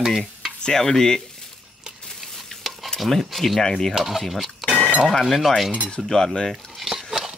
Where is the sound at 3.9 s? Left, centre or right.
Centre.